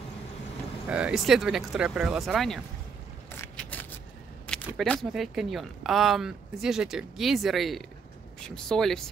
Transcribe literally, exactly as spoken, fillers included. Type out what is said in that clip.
Исследование, которое я провела заранее. И пойдем смотреть каньон. А, здесь же эти гейзеры, в общем, соли все.